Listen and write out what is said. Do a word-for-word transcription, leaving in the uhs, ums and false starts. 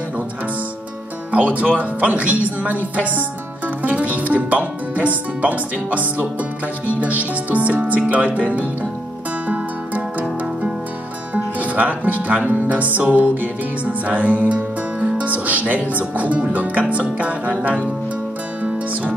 Und Hass. Autor von Riesenmanifesten, gewieft im Bombentesten, bombst in Oslo und gleich wieder schießt du siebzig Leute nieder. Ich frag mich, kann das so gewesen sein? So schnell, so cool und ganz und gar allein.